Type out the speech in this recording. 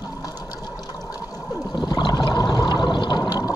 (no speech)